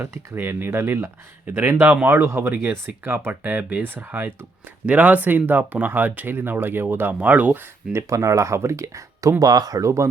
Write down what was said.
ಪ್ರತಿಕ್ರಿಯೆ ನೀಡಲಿಲ್ಲ. ಇದರಿಂದ ಮಾಳು ಅವರಿಗೆ ಸಿಕ್ಕಾಪಟ್ಟೆ ಬೇಸರ ಆಯಿತು. ನಿರಾಸೆಯಿಂದ ಪುನಃ ಜೈಲಿನ ಒಳಗೆ ಹೋದ ಮಾಳು ನಿಪನಾಳ ಅವರಿಗೆ ತುಂಬ ಅಳು ಬಂತು.